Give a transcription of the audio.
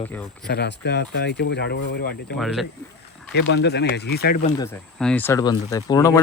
Okay okay sir, रस्ता आता इथे बघ, झाडं वगैरे वाढले त्यामुळे वाढले. हे बंदच आहे ना, ही साईड बंदच आहे. आणि साईड बंद आहे पूर्णपणे.